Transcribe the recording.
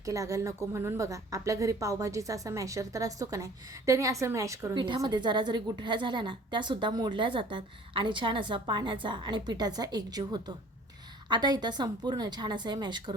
लागायला नको म्हणून बघा, आपल्या घरी पावभाजीचा असा मॅशर तर असतो का नाही, त्यांनी असं मॅश करून पिठामध्ये जरा जरी गुठळ्या झाल्या ना, त्यासुद्धा मोडल्या जातात आणि छान असा पाण्याचा आणि पिठाचा एकजीव होतो. आता इथं संपूर्ण छान असं मॅश करून.